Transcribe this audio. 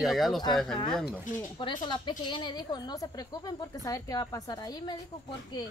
Y allá lo está defendiendo. Sí. Por eso la PGN dijo, no se preocupen porque saber qué va a pasar ahí, me dijo, porque...